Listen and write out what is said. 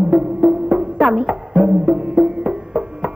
சாமி.